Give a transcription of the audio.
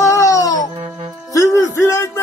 Sivrisinek.